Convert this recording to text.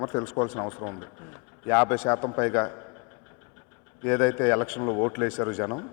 తెలుసుకోవాల్సిన అవసరం ఉంది. 50% పైగా ఏదైతే ఎలక్షన్లో ఓట్లు వేశారో జనం.